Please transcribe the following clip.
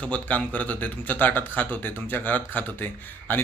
सोबत काम करत होते, तुमच्या ताटात खात होते, तुमच्या घरात खात होते आणि.